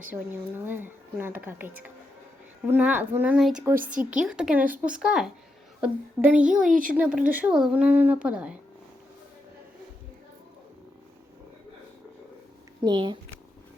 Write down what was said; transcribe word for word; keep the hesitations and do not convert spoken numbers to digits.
Сьогодні у новини. Вона така кицька. Вона, вона навіть ось ці кіхтики не спускає. От Даниїла її чуть не придушив, але вона не нападає. Ні.